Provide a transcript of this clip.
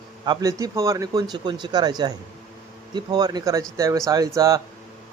आपली ती फवारणी कोणची कोणची करायची आहे, ती फवारणी करायची त्यावेळेस आळीचा.